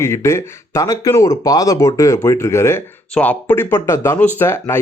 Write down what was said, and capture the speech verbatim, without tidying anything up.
தனக்குன்னு ஒரு பாதை போட்டு போயிட்டு இருக்காரு. ஸோ அப்படிப்பட்ட தனுஷை நான்.